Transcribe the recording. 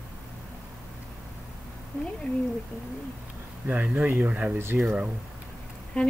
Why are you looking at me? Now I know you don't have a zero. How do